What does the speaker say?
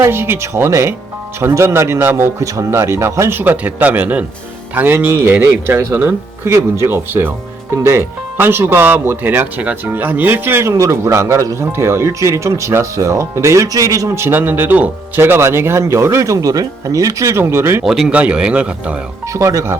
하시기 전에 전전날이나 뭐 그 전날이나 환수가 됐다면은 당연히 얘네 입장에서는 크게 문제가 없어요. 근데 환수가 뭐 대략 제가 지금 한 일주일 정도를 물 안 갈아준 상태예요. 일주일이 좀 지났어요. 근데 일주일이 좀 지났는데도 제가 만약에 한 열흘 정도를, 한 일주일 정도를 어딘가 여행을 갔다 와요. 휴가를.